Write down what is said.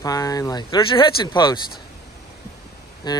Pine Lake. There's your hitching post. There.